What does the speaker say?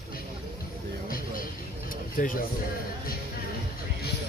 Deja vu.